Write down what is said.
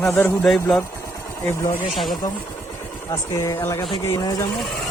Another হুদাই blog, এই ব্লগে স্বাগতম। আজকে এলাকা থেকে নিয়ে যাবো।